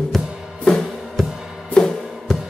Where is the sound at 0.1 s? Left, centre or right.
Centre.